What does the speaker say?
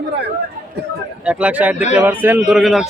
1,60,000 দেখতে পাচ্ছেন গরু কিন্তু।